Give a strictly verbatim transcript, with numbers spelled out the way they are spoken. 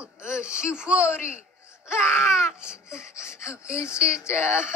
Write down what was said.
Esci fuori! Ah!